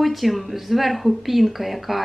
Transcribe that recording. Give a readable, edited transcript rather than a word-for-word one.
Потім зверху пінка, яка